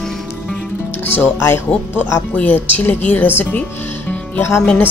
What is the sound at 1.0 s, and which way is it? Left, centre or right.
Speech, left.